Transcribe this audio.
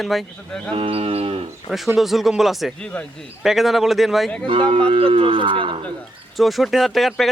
ভাই। অনেক সুন্দর ঝুল কম্বল আছে। জি ভাই, জি। প্যাকেজ বলে দিন ভাই। প্যাকেজ দাম মাত্র 64,000 টাকা। 64,000 টাকার প্যাকেজ।